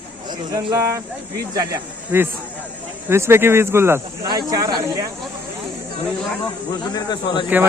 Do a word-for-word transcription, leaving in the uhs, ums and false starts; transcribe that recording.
सीझनला वीस झाल्या. वीस वीस पैकी वीस गुलाल. नाही, चार हरल्या. ओके.